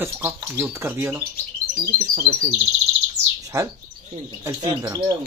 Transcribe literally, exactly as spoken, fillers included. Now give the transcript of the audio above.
كتبقى هي والذكر ديالها؟ هذه كتبقى ب ألفين درهم. شحال؟ ألفين درهم. ألفين درهم.